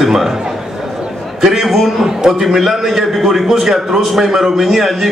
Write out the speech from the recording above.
Κρύβουν ότι μιλάνε για επικουρικούς γιατρούς με ημερομηνία.